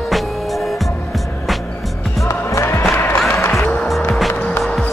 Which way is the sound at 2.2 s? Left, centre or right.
Left.